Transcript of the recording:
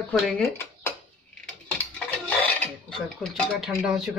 खोलेंगे। ये कुकर खुल चुका, ठंडा हो चुका।